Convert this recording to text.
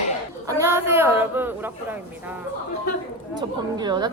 안녕하세요, 여러분. 우락부락입니다. 저 범규 여자.